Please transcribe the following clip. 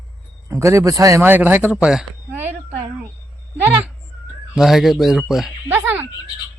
गरीबच आहे, माझ्याकडे आहे का रुपया? होय, रुपया नाही, जरा. नाही काय बाई रुपया. बसा मग.